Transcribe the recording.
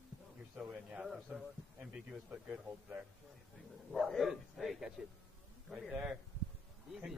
You're so in, yeah. There's some ambiguous but good holds there. Good. Hey, catch it. Right there. Easy.